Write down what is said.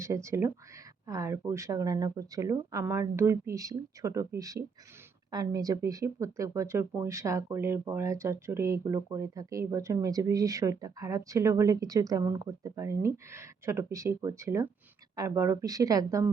এসেছিলো আর পুঁই শাক রান্না করছিল। আমার দুই পিসি, ছোটো পিসি আর মেজো পিসি প্রত্যেক বছর পুঁই শাক, ওলের বড়া, চচ্চড়ি এগুলো করে থাকে। এই বছর মেজো পিসির শরীরটা খারাপ ছিল বলে কিছু তেমন করতে পারেনি, ছোটো পিসিই করছিল। আর বড় পিসির একদম।